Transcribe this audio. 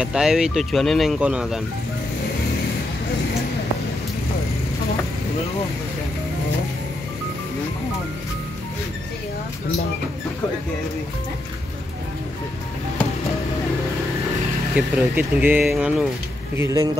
Ketahui tujuannya neng kono tan. Iki bro, iki tinggi nganu, giling.